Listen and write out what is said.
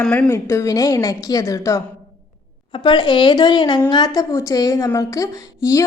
നമ്മൾ മിട്ടുവിനെ ഇണക്കിയത് കേട്ടോ. അപ്പോൾ ഏതൊരു ഇണങ്ങാത്ത പൂച്ചയെയും നമ്മൾക്ക് ഈ